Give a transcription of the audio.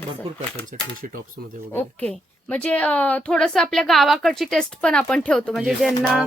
भरपूर पॅटर्न्स आहेत ठुशी टॉप्स मध्ये वगैरे. ओके, म्हणजे थोडस आपल्या गावाकडची टेस्ट पण आपण ठेवतो, म्हणजे ज्यांना.